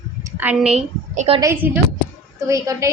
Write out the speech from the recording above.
আর নেই, এ কটাই ছিল, তো এই কটাই।